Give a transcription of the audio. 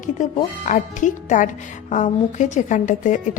দেবো, আর ঠিক তার মুখে যেখানটাতে এটা।